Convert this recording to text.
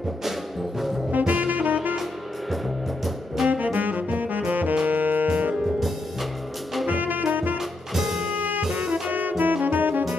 (no speech)